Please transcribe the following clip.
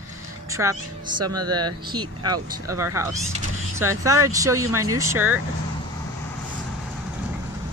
Trap some of the heat out of our house. So I thought I'd show you my new shirt.